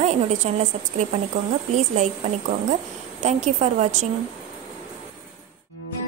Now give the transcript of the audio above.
என்னுடைய சேனலை சப்ஸ்கிரைப் பண்ணிக்கோங்க. ப்ளீஸ் லைக் பண்ணிக்கோங்க. Thank you for வாட்சிங்.